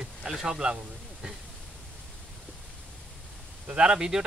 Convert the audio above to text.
তাহলে সব লাভ হবে। তো যারা ভিডিওটা